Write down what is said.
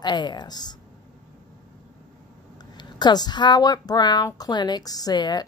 Ass. Because Howard Brown Clinic said